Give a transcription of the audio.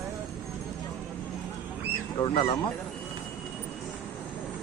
ఇక్కడ ఉండాలమ్మా.